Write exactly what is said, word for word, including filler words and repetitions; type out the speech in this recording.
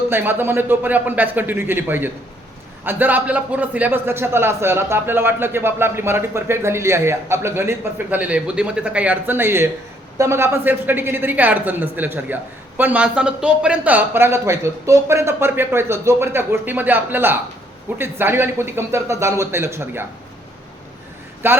नाही. माझं म्हणणं आहे, तोपर्यंत आपण बॅच कंटिन्यू केली पाहिजेत. आणि जर आपल्याला पूर्ण सिलेबस लक्षात आला असेल, आता आपल्याला वाटलं की बा आपलं आपली मराठी परफेक्ट झालेली आहे, आपलं गणित परफेक्ट झालेलं आहे, बुद्धिमत्तेचा काही अडचण नाही आहे, तर मग आपण सेल्फ स्टडी केली तरी काही अडचण नसते, लक्षात घ्या. पण माणसानं तोपर्यंत परांगत व्हायचं, तोपर्यंत परफेक्ट व्हायचं, जोपर्यंत त्या गोष्टीमध्ये आपल्याला कुठली जाणीव आणि कोणती कमतरता जाणवत नाही, लक्षात घ्या. कारण.